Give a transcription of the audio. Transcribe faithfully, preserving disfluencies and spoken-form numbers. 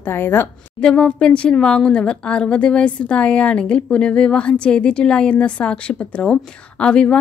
ആയത്. വിധവാ പെൻഷൻ വാങ്ങുന്നവർ അറുപത് വയസ്സ് താഴെയാണെങ്കിൽ പുനർവിവാഹം ചെയ്തിട്ടില്ല എന്ന സാക്ഷ്യപത്രവും അവിവാഹിത.